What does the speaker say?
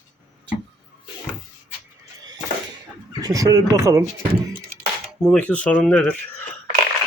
Şimdi şöyle bir bakalım. Buradaki sorun nedir?